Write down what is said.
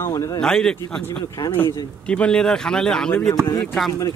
Direct tiffin लिएर खाना लिएर हामीले पनि यति काम।